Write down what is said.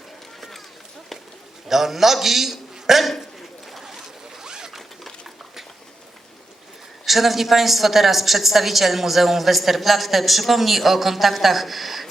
Do nogi, pręt! Szanowni Państwo, teraz przedstawiciel Muzeum Westerplatte przypomni o kontaktach.